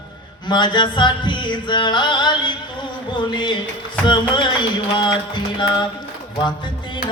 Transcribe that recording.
माझ्यासाठी जळाली तू बोले समई वातीला वाटते.